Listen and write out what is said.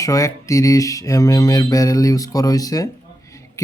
131 mm এর barrel use করা হয়েছে।